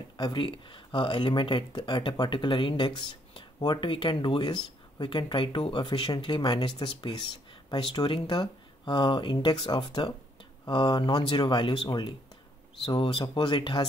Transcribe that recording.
every element at a particular index, what we can do is we can try to efficiently manage the space by storing the index of the non-zero values only. So suppose it has